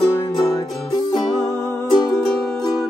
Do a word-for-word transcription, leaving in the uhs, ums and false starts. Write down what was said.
Shine like the sun.